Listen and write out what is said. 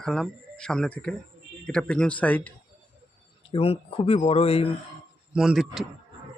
দেখালাম সামনে থেকে, এটা পেছন সাইড এবং খুবই বড় এই মন্দিরটি।